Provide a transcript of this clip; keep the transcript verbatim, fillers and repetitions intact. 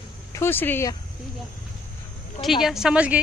ठूस रही है, ठीक है, समझ गई।